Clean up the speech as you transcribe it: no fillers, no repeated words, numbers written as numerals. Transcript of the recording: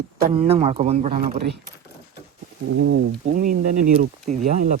ತಣ್ಣಗೆ ಮಾಡ್ಕೊಬಂದ್ಬಿಡೋಣ ಬರ್ರಿ. ಓ, ಭೂಮಿಯಿಂದನೇ ನೀರು ಉಕ್ತಿದ್ಯಾ ಇಲ್ಲ?